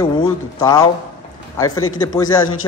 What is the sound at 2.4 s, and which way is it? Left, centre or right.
Speech, left.